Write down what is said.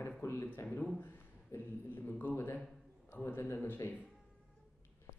عارف كل اللي بتعملوه، اللي من جوه ده هو ده اللي أنا شايفه.